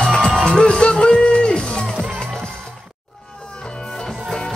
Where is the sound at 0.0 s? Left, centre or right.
Centre.